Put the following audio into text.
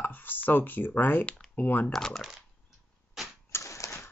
So cute, right? $1.